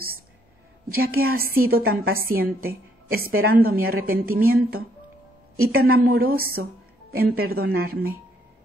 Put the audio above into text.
Ya que has sido tan paciente esperando mi arrepentimiento y tan amoroso en perdonarme.